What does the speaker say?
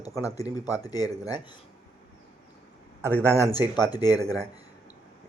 பக்கம் நான் திரும்பி பார்த்துட்டே இருக்கிறேன். அதுக்கு தாங்க அந்த சைடு பார்த்துட்டே இருக்கிறேன்.